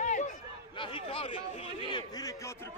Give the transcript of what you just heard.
Nah, he caught it. He didn't go to the